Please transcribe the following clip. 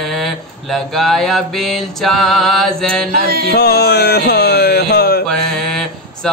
लगाया बेलचा ज़ैनब की पुश्त के ऊपर।